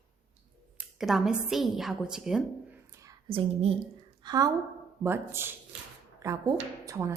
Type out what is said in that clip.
그 다음에 C 하고 지금 선생님이 how much 라고 적어놨습니다.